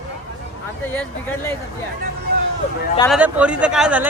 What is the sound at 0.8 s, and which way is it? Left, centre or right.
Speech, centre.